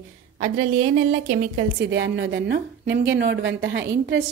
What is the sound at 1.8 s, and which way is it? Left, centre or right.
A woman's voice, right.